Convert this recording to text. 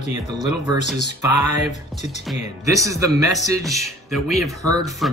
Looking at the little verses 5 to 10. This is the message that we have heard from